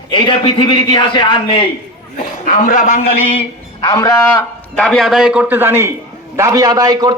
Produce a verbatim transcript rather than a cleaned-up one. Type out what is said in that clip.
এইটা পৃথিবীর ইতিহাসে আর নেই। আমরা বাঙালি, আমরা দাবি আদায় করতে জানি, দাবি আদায় করতে।